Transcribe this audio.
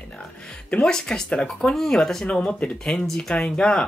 いな。で、もしかしたらここに私の思ってる展示会が